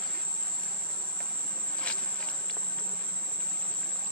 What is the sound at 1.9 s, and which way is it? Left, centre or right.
Insect, left.